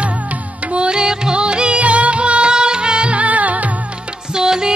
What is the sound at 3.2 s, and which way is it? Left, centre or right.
Music, right.